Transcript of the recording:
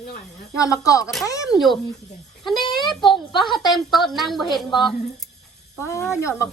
ยอดมะกอกก็เต็มอยู่ ฮันเด้ป่งป้าเต็มต้นนั่งบ่เห็นบ่ ป้ายอดมะ